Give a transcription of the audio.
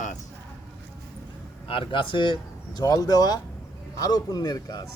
আর গাছে জল দেওয়া আরও পুণ্যের কাজ।